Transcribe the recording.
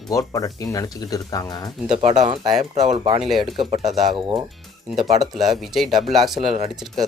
Code பட team நினச்சிக்கிட்டு இருக்காங்க. இந்த படம் டைம் டிராவல் பாணியில் எடுக்கப்பட்டதாகவும் இந்த படத்தில் விஜய் டபுள் ஆக்சலில் நடிச்சிருக்க.